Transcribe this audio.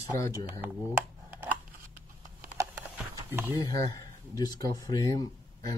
तीसरा जो है वो ये है जिसका फ्रेम।